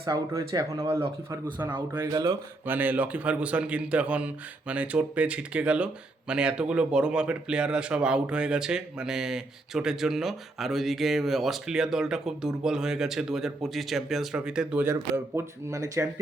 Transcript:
Out হয়েছে, এখন আবার Lockie Ferguson out হয়ে গেল। মানে লকি ফার্গুসন কিন্তু এখন মানে চোট পেয়ে ছিটকে গেল। মানে এতগুলো বড় মাপের প্লেয়াররা সব আউট হয়ে গেছে মানে চোটের জন্য। আর ওইদিকে অস্ট্রেলিয়ার দলটা খুব দুর্বল হয়ে গেছে 2025 চ্যাম্পিয়ন্স ট্রফিতে, 2000 মানে।